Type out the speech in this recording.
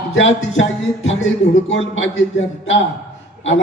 ज्या दिशाही थाळी धुडकोल माझी जनता. आणि.